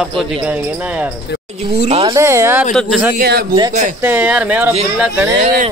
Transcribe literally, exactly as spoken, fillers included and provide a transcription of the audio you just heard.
आपको दिखाएंगे ना यार। मजबूरी। अरे यार तो जैसा कि आप देख सकते हैं यार, मैं और अब्दुल्ला खड़े हैं।